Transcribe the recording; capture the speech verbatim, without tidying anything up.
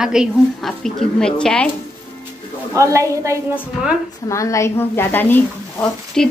आ गई हूँ, अब पीती हूँ मैं चाय। और लाई है ताई इतना सामान। सामान लाई हूँ, ज़्यादा नहीं, बहुत ही।